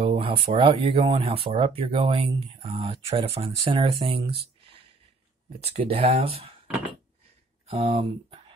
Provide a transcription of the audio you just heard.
How far out you're going, how far up you're going. Try to find the center of things. It's good to have.